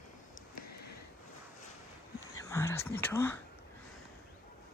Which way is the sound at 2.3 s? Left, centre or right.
Centre.